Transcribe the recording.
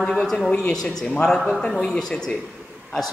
বলছেন ওই এসেছে, মহারাজ বলতেন ওই এসেছে। আর।